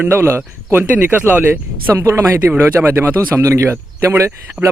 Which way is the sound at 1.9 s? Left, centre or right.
Right.